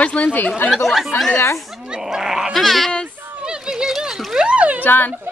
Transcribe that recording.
Where's Lindsay? Under there? There she is. John.